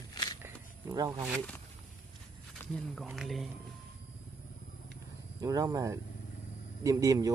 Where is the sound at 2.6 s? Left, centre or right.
Centre.